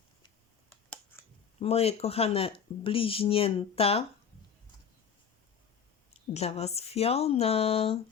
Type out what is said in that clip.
Moje kochane bliźnięta. Dla Was Fiona.